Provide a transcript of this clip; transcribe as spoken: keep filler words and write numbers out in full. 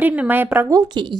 Время моей прогулки.